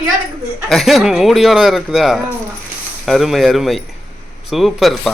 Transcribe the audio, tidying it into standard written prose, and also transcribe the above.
மூடியோட இருக்குதா? அருமை அருமை, சூப்பர்ப்பா.